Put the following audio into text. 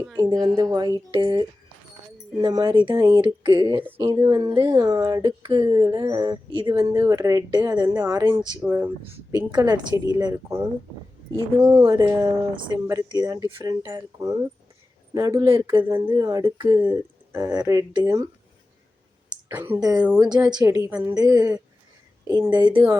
இது வந்து ஒயிட்டு, இந்த மாதிரி தான் இருக்குது. இது வந்து அடுக்குல இது வந்து ஒரு ரெட்டு, அது வந்து orange pink colour செடியில் இருக்கும். இதுவும் ஒரு செம்பருத்தி தான், டிஃப்ரெண்ட்டாக இருக்கும். நடுவில் இருக்கிறது வந்து அடுக்கு ரெட்டு. இந்த ரோஜா செடி வந்து இந்த இது.